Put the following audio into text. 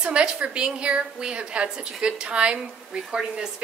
So much for being here. We have had such a good time recording this.